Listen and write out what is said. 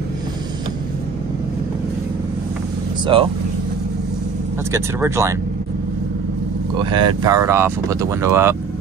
So let's get to the Ridgeline. Go ahead, power it off. We'll put the window up.